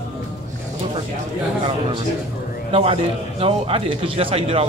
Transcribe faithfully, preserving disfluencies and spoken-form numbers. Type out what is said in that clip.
I went first. I don't remember. No, I did. No, I did, because that's how you did all.